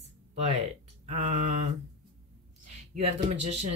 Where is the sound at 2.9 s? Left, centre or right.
Right.